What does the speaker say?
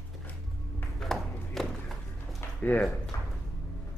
Yeah.